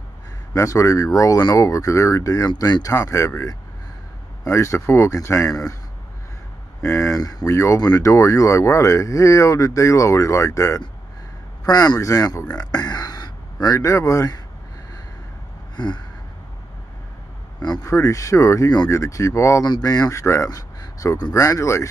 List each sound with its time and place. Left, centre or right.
0.6 s speech: left
6.8 s speech: left
11.6 s speech: left
12.7 s a sound: left
13.7 s speech: left
15.7 s gasp: left
17.6 s speech: left
17.8 s speech: left
19.6 s speech: left
20.1 s speech: left
20.4 s a sound: left
21.3 s speech: left